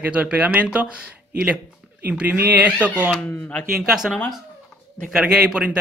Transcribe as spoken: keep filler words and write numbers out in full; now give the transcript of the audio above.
Todo el pegamento y les imprimí esto con aquí en casa nomás. Descargué ahí por internet.